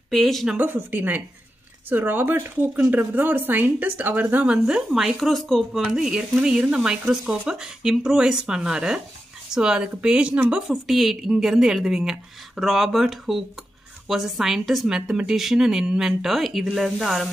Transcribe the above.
Page number 59. So Robert ஹூக்குன்றவர் தான் ஒரு scientist. அவர் தான் வந்து மைக்ரோஸ்கோப்பை வந்து ஏற்கனவே இருந்த மைக்ரோஸ்கோப்பை இம்ப்ரூவைஸ் பண்ணார். ஸோ அதுக்கு பேஜ் நம்பர் 58 இங்கேருந்து எழுதுவீங்க. Robert Hooke was a scientist, mathematician and inventor. இதுலேருந்து ஆரம்பிச்சு.